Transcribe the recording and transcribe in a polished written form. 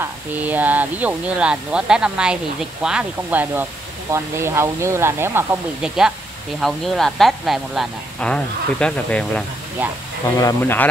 Thì ví dụ như là có Tết năm nay thì dịch quá thì không về được. Còn thì hầu như là nếu mà không bị dịch á thì hầu như là Tết về một lần ạ. À, cứ Tết là về một lần. Dạ. Còn là mình ở.